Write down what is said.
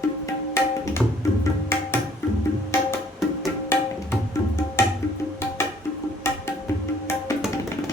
(no speech)